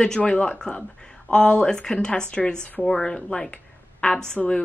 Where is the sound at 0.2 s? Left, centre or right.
Centre.